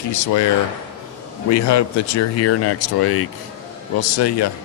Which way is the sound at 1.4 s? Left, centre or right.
Left.